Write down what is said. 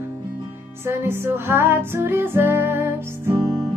Sei nicht so hart zu dir selbst.